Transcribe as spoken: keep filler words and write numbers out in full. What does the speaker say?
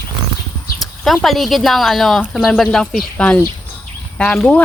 Ito ang paligid ng ano, sa may bandang fish pond. Yan, buhay.